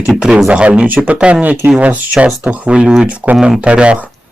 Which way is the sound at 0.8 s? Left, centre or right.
Right.